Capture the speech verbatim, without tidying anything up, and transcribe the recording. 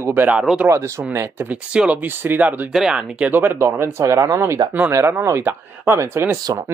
Recuperare, lo trovate su Netflix. Io l'ho visto in ritardo di tre anni, chiedo perdono, pensavo che era una novità, non era una novità, ma penso che nessuno.